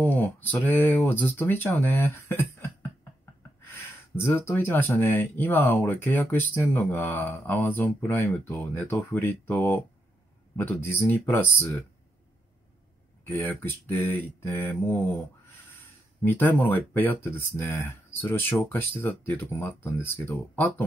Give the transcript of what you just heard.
う、それをずっと見ちゃうね。ずっと見てましたね。今、俺契約してんのが Amazon プライムと Netflix と、あとディズニープラス契約していて、もう見たいものがいっぱいあってですね、それを消化してたっていうところもあったんですけど、あと。